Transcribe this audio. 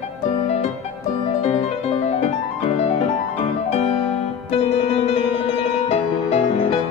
(no speech)